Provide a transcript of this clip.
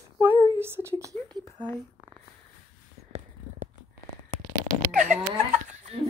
Why are you such a cutie pie?